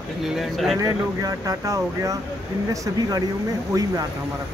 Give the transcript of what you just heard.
लेलैंड हो गया, टाटा हो गया, इनमें सभी गाड़ियों में वही में आता हमारा।